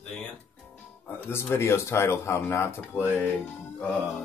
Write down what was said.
Dang it. This video is titled How Not to Play.